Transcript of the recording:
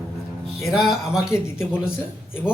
এরা আমাকে দিতে বলেছে এবং।